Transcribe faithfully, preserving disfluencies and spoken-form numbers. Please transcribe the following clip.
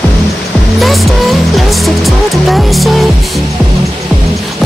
Let's stick, let's stick to the basics.